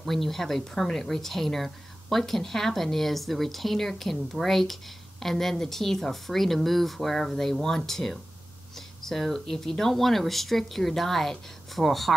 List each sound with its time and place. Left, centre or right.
0.0 s speech: centre